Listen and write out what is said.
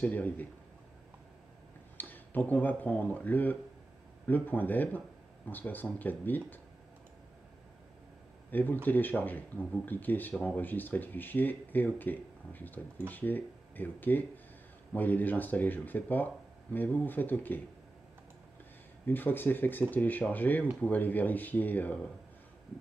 Dérivés. Donc on va prendre le point deb en 64 bits et vous le téléchargez. Donc vous cliquez sur enregistrer le fichier et OK. Enregistrer le fichier et OK. Moi il est déjà installé, je ne le fais pas, mais vous, vous faites OK. Une fois que c'est fait, que c'est téléchargé, vous pouvez aller vérifier.